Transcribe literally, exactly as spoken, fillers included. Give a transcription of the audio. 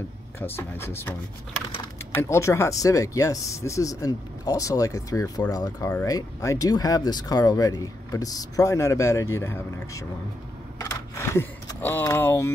Customize this one. An Ultra Hot Civic, yes. This is an, also like a three or four dollar car, right? I do have this car already, but it's probably not a bad idea to have an extra one. Oh.